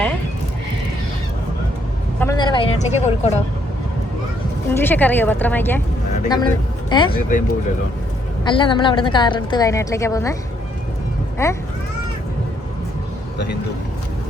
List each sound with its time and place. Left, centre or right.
2.1 s a sound: centre
4.7 s a woman's voice: centre
8.4 s a woman's voice: centre
11.4 s a woman's voice: centre